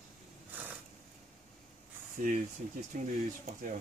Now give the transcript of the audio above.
C'est une question des supporters.